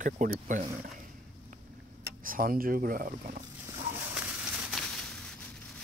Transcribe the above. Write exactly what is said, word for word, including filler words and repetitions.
結構立派やね。さんじゅうぐらいあるかな。